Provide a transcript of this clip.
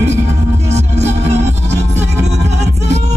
也想尝分成最苦的滋。